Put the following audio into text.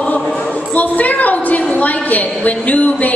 Well, Pharaoh didn't like it when new